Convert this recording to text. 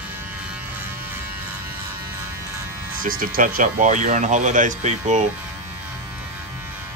It's just a touch up while you're on holidays, people.